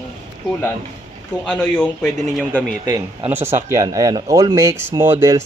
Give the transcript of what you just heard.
Coolant, kung ano yung pwede ninyong gamitin. Ano sasakyan. Ayan, all makes, models.